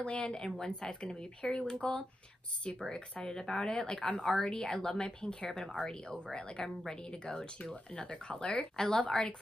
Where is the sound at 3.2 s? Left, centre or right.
Centre.